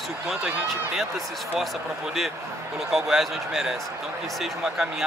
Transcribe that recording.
O quanto a gente tenta, se esforça para poder colocar o Goiás onde merece. Então que seja uma caminhada.